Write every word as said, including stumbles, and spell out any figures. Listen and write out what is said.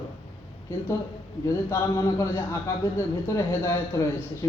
কিন্তু যদি তারা মনে করে যে আকাবিরদের ভিতরে হেদায়েত রয়েছে, সে